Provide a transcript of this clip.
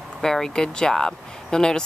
Very good job. You'll notice